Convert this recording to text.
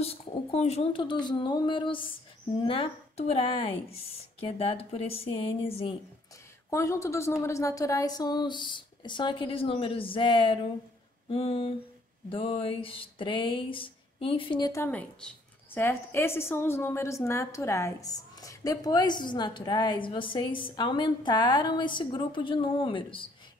O conjunto dos números naturais, que é dado por esse nzinho. O conjunto dos números naturais são aqueles números 0, 1, 2, 3, infinitamente, certo? Esses são os números naturais. Depois dos naturais, vocês aumentaram esse grupo de números.